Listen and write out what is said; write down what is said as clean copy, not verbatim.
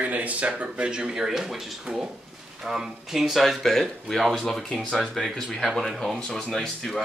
Very nice separate bedroom area, which is cool. King size bed. We always love a king size bed because we have one at home, so it's nice to